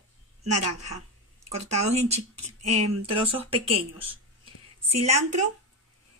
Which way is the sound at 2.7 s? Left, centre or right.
Right.